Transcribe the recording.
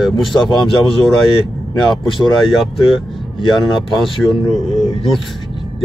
Mustafa amcamız orayı ne yapmıştı, orayı yaptı. Yanına pansiyonlu yurt.